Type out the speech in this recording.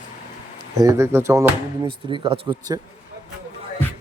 এই দেখতে পাচ্ছ আমাদের অমিত মিস্ত্রি কাজ করছে।